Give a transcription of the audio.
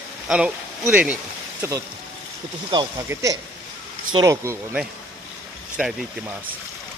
腕にちょっと負荷をかけて、ストロークをね、鍛えていってます。